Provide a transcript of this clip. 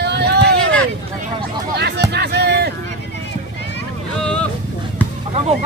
Kasih.